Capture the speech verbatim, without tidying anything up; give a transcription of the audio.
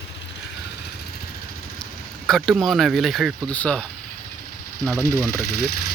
கட்டுமான வேலைகள் புதுசாக நடந்து கொண்டிருக்குது.